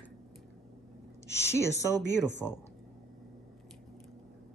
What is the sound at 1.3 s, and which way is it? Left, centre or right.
Speech, centre.